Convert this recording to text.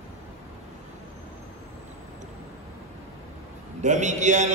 Demikian.